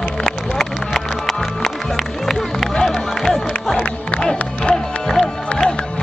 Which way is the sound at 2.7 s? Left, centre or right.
Centre.